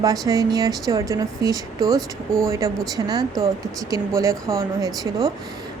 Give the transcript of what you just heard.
বাসায় নিয়ে আসছে ওর জন্য ফিশ টোস্ট, ও এটা বুঝে না, তো চিকেন বলে খাওয়ানো হয়েছিল।